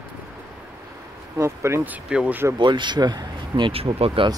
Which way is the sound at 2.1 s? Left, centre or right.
Centre.